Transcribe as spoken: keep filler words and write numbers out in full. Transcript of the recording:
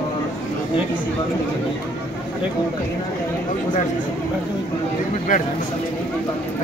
लोगों की सेवा में लगे हुए हैं, तो कहीं ना कहीं उस वजह से भी एक मिनट बैठ। समय नहीं दे पाते।